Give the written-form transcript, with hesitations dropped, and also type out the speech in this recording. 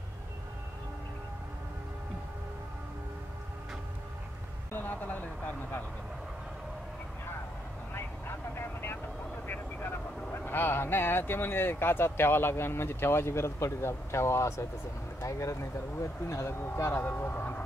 आता लागलं कारण काढायला. हा, नाही, ते म्हणजे काचात ठेवा लागेल, म्हणजे ठेवायची गरज पडते, ठेवा असं तसं. म्हणजे काय गरज नाही त्याला, उगाच 3000 रुपये, 4000 रुपये.